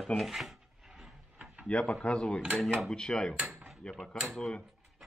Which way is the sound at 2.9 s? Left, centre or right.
Centre.